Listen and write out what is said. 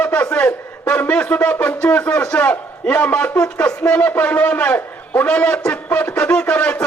असेल तर मी सुद्धा 25 वर्ष या मातीत कसलेला पैलवान आहे. कुणाला चितपट कधी करायचं?